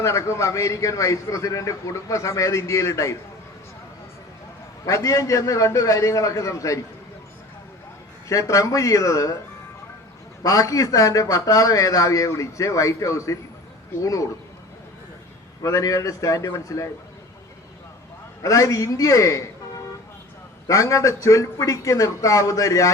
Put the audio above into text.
നടക്കുമ്പോൾ American vice president കുടുംബസമേതം ഇന്ത്യയിലുണ്ടായിരുന്നു. അദ്ദേഹം ചെന്ന് കണ്ടു, കാര്യങ്ങളൊക്കെ സംസാരിച്ചു. പക്ഷെ ട്രംപ് ചെയ്തത് പാകിസ്ഥാന്റെ പട്ടാള മേധാവിയെ വിളിച്ച് വൈറ്റ് ഹൗസിൽ ഊണ് കൊടുത്തു. അപ്പൊ തന്നെ ഇവരുടെ സ്റ്റാൻഡ് മനസ്സിലായി. അതായത് ഇന്ത്യയെ തങ്ങളുടെ ചൊൽപ്പിടിക്ക് നിർത്താവുന്ന.